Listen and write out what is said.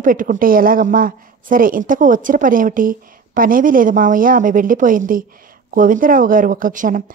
పెట్టుకుంటే ఎలాగమ్మా? సరే, ఇంతకు వచ్చిన పనేమిటి? పనేమీ లేదు మామయ్య, ఆమె వెళ్ళిపోయింది. గోవిందరావు గారు ఒక్క క్షణం.